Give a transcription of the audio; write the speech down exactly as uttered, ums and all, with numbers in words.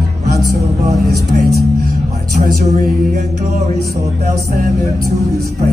Ransom on his pate. By treasury and glory, so they'll send him to his fate.